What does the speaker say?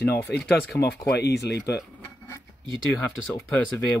Off. It does come off quite easily, but you do have to sort of persevere.